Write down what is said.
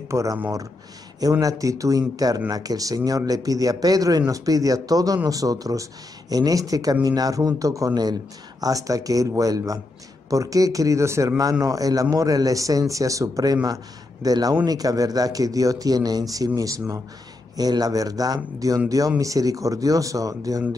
Por amor. Es una actitud interna que el Señor le pide a Pedro y nos pide a todos nosotros en este caminar junto con Él hasta que Él vuelva. Porque, queridos hermanos, el amor es la esencia suprema de la única verdad que Dios tiene en sí mismo. Es la verdad de un Dios misericordioso, de un